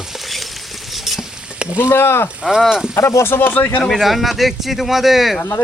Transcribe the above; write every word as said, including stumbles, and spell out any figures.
মুকুলদা, হ্যাঁ। আরে বসো বসো এখানে। আমি রান্না দেখছি তোমাদের। রান্না।